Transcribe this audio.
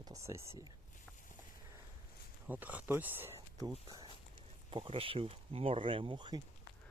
Фотосесії. От хтось тут покрошив моремухи.